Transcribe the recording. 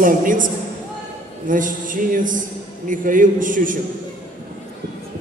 Минск, Нащинец Михаил Щучин.